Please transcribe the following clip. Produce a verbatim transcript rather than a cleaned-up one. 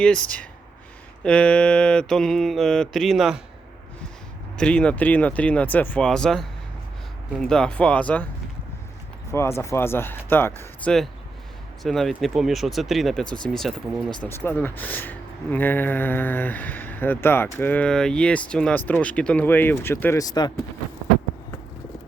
Есть е, тон, е, тріна, тріна, тріна, тріна, це фаза. Да, фаза. Фаза, фаза. Так, це, це навіть не пам'ятаю, що це три на п'ятсот сімдесят, по-моєму, у нас там складено. Е, так, е, є у нас трошки тонгвеїв чотириста.